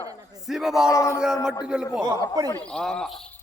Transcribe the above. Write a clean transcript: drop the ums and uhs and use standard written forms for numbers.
சிவபாலன் மட்டும் சொல்லு போ. அப்படி. ஆமா.